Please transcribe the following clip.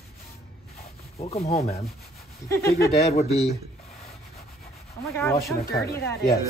Welcome home, ma'am. You figure Dad would be Oh my God, how dirty that is.